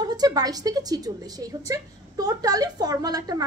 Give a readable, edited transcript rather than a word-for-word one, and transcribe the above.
হচ্ছে 22 থেকে 46। এই হচ্ছে টোটালি ফর্মাল একটা।